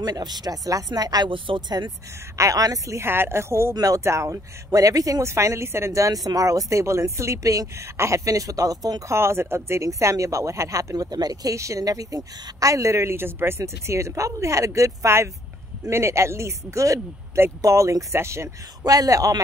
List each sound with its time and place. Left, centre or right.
0.0 s speech: right
2.3 s speech: right
3.0 s speech: right
3.7 s speech: right
4.0 s speech: right
5.2 s speech: right
9.1 s speech: right
9.8 s speech: right
11.5 s speech: right
18.9 s speech: right